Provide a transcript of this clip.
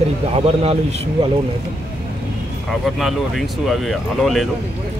ఆభరణాలు ఇష్యూ అలా ఉన్నాయి సార్. ఆభరణాలు, రింగ్స్ అవి అలో లేదు.